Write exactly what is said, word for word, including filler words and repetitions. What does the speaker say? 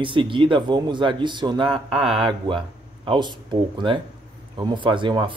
Em seguida vamos adicionar a água aos poucos, né? Vamos fazer uma